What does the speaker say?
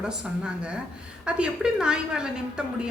சொன்னாங்க. அது எப்படி நாய் வாலை நிமித்த முடியும்?